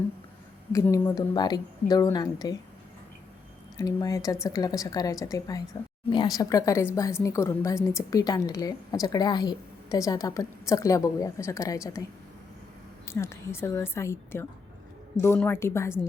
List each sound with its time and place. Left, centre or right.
0.7 s a woman's voice: centre
3.8 s a woman's voice: centre
13.1 s a woman's voice: centre